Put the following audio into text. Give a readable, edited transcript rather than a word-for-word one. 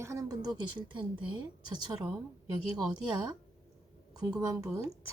하는 분도 계실 텐데 저처럼 여기가 어디야? 궁금한 분.